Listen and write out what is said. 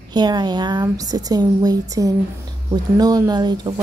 Here I am sitting waiting with no knowledge of